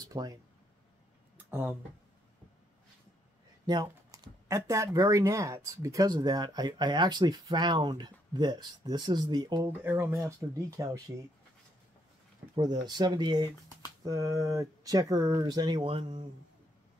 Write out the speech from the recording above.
Plane. Now, at that very Nats, because of that, I actually found this. This is the old Aeromaster decal sheet for the 78th Checkers, anyone.